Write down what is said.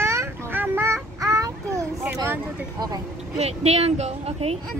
I'm an artist. Okay, 1, 2, 3. Okay. Wait, Dion, go. Okay.